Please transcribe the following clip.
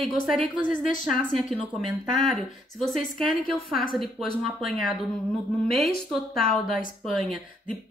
E gostaria que vocês deixassem aqui no comentário se vocês querem que eu faça depois um apanhado no mês total da Espanha, de